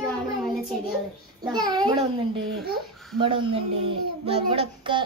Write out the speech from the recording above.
ഇതാണ് ഉമ്മന്റെ ചെടികൾ. ഇവിടെ ഒന്നുണ്ട്, ഇവിടെ ഒന്നുണ്ട്, ഇവിടെ ഒക്കെ.